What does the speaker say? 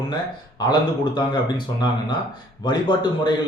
அளந்து கொடுத்தாங்க அப்படின்னு சொன்னாங்கன்னா வழிபாட்டு முறைகள்.